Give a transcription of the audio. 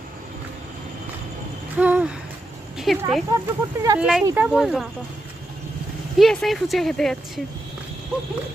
হ্যাঁ, খেতে করতে যাচ্ছি সেটা বল না। ইয়েস, আমি ফুচকা খেতে যাচ্ছি।